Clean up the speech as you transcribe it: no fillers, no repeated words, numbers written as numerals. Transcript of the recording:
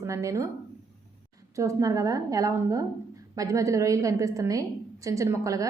నేను. చూస్తున్నారు కదా ఎలా ఉందో, మధ్య మధ్యలో రొయ్యలు కనిపిస్తున్నాయి చిన్న చిన్న ముక్కలుగా.